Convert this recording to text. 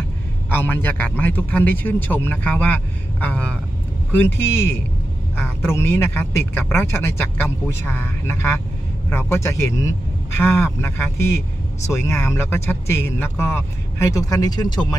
เอาบรรยากาศมาให้ทุกท่านได้ชื่นชมนะคะว่า พื้นที่ ตรงนี้นะคะติดกับราชอาณาจักรกัมพูชานะคะ เราก็จะเห็นภาพนะคะที่สวยงามแล้วก็ชัดเจนแล้วก็ให้ทุกท่านได้ชื่นชม